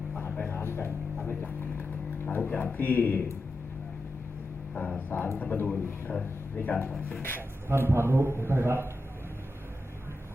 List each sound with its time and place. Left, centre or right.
0.3 s music: left
1.3 s a sound: left
2.7 s speech: left
4.8 s speech: left
7.7 s a man's voice: right